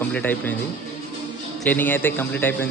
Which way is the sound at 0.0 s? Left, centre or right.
Centre.